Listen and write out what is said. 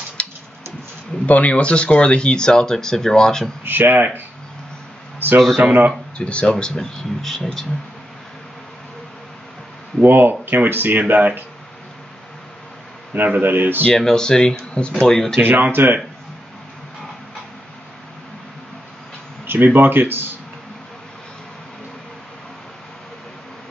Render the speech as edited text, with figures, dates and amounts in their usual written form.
Boney, what's the score of the Heat Celtics if you're watching? Shaq. Silver coming up. Dude, the Silvers have been huge today, too. Wall. Can't wait to see him back. Whenever that is. Yeah, Mill City. Let's pull you a team. DeJounte. Jimmy Buckets.